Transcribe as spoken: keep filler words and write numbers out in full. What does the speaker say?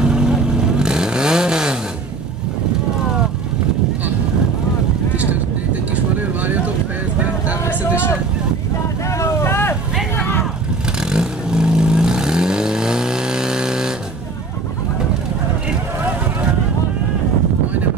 Ah, itt is történt egy kis manőr, várjatok, fejezd be, természetesen. Majdnem.